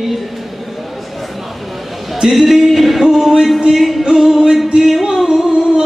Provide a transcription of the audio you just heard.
تدري ودي ودي والله.